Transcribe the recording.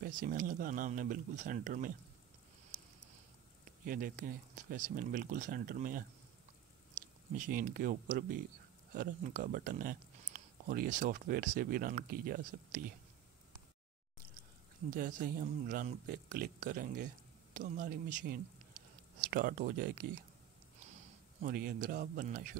Specimen लगाना हमने बिल्कुल सेंटर में। ये देखें, स्पेसिमेन बिल्कुल सेंटर में है। मशीन के ऊपर भी रन का बटन है और ये सॉफ्टवेयर से भी रन की जा सकती है। जैसे ही हम रन पे क्लिक करेंगे तो हमारी मशीन स्टार्ट हो जाएगी और ये ग्राफ बनना शुरू।